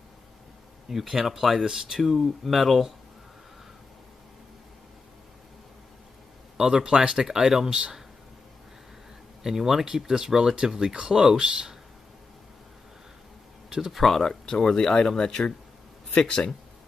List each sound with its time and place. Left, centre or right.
0.8 s speech: centre
6.5 s speech: centre
9.4 s speech: centre
13.7 s speech: centre
13.9 s speech: centre